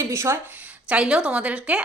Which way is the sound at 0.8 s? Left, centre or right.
Centre.